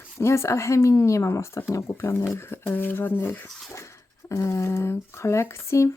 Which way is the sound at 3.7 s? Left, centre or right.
Left.